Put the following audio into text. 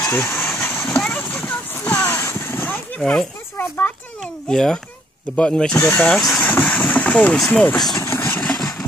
That makes it go slow. But if you press this red button and this button. The button makes it go fast. Holy smokes.